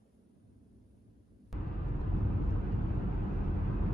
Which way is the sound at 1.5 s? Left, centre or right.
Centre.